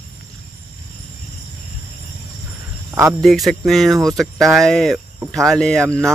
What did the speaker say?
आप देख सकते हैं, हो सकता है उठा ले अब ना।